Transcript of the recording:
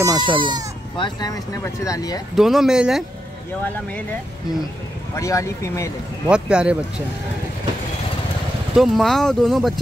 माशाल्लाह। First time इसने बच्चे डाली है। दोनों मेल है, ये वाला मेल है और ये वाली फीमेल है। बहुत प्यारे बच्चे हैं। तो माँ और दोनों बच्चे।